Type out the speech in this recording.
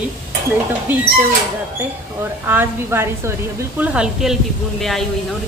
नहीं तो भीगते हुए जाते। और आज भी बारिश हो रही है, बिल्कुल हल्की हल्की बूंदें आई हुई हैं और।